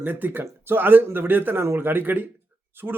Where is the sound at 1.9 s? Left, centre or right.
Right.